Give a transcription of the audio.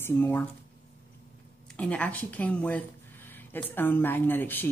Moore. And it actually came with its own magnetic sheet.